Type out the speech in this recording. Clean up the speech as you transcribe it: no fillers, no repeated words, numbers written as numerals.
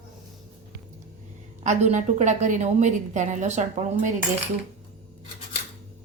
આદુના ટુકડા કરીને ઉમેરી દીધા અને લસણ પણ ઉમેરી દેશું.